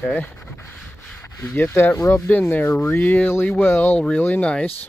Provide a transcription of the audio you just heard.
Okay, you get that rubbed in there really well, really nice.